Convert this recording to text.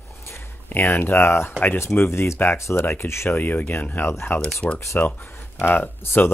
And I just moved these back so that I could show you again how this works. So the